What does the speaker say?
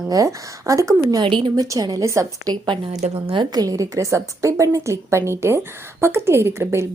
அதுக்கு முன்னாடி நம்ம சேனலை சப்ஸ்கிரைப் பண்ணாதவங்க கீழே இருக்கிற சப்ஸ்கிரைப் பண்ண கிளிக் பண்ணிவிட்டு பக்கத்தில் இருக்கிற பெல்